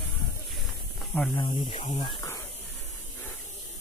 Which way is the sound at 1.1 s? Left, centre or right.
Centre.